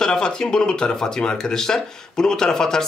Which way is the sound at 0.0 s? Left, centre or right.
Centre.